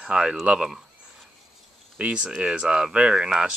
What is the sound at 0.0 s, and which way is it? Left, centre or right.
Speech, centre.